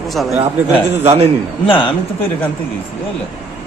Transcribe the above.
আপনি কোনো কিছু জানেনই না? না, আমি তো পেরেক আনতে গেছি, বুঝলেন।